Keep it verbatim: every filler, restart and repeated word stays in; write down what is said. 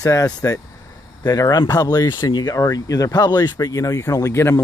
S that that are unpublished, and you or they're published, but you know you can only get them.